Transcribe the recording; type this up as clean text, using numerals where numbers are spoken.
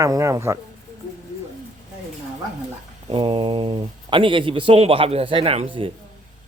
ามงามครับ ในหน้าวังหั่นล่ะ อ๋อ อันนี้ก็สิไปส่งบ่ครับ ใส่น้ำสิ